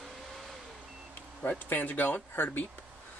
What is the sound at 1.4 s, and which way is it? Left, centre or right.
Speech, left.